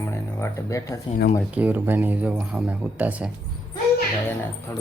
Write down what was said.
હમણાં એની વાટે બેઠા છે ને અમારે કેયુરભાઈની જો સામે હુતા છે. એને થોડું.